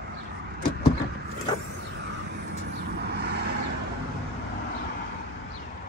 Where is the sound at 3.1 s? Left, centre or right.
Right.